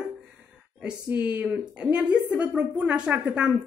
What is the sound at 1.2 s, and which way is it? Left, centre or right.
A woman's voice, centre.